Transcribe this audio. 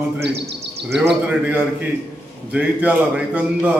మంత్రి రేవంత్ రెడ్డి గారికి జగిత్యాల రైతంగా.